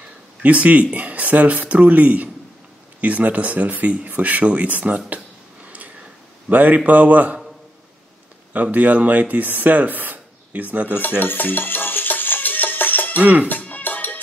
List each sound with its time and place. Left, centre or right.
0.4 s speech: right
8.7 s speech: right
11.0 s music: left
13.2 s speech: right
13.5 s music: left